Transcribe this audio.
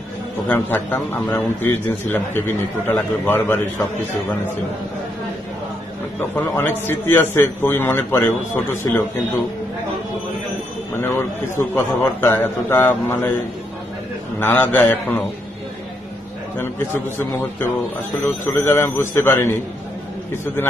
ওখানে থাকতাম আমরা। 29 দিন ছিলাম কেবিনে, টোটাল একলা ঘর বাড়ি সবকিছু ওখানে ছিল। তখন অনেক স্মৃতি আছে, খুবই মনে পড়ে। ও ছোট ছিল, কিন্তু মানে ওর কিছু কথাবার্তা এতটা মানে নাড়া দেয় এখনো, যেন কিছু কিছু মুহূর্তে ও আসলে ও চলে যাবে আমি বুঝতে পারিনি কিছুদিন।